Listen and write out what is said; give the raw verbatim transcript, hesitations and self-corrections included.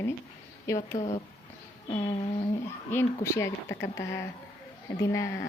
ಇವತ್ತು ಏನು ಖುಷಿಯಾಗಿರ್ತಕ್ಕಂತಹ ದಿನ.